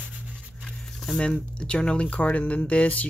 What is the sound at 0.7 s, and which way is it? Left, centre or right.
Zipper, centre.